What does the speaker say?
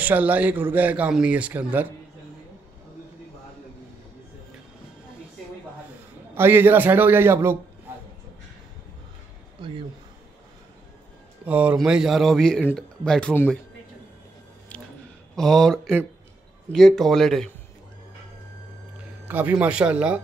माशाअल्लाह 1 रुपया का काम नहीं है इसके अंदर। आइए ज़रा साइड हो जाइए आप लोग, आइए। और मैं जा रहा हूँ अभी बेडरूम में। और ये टॉयलेट है, काफ़ी माशाअल्लाह।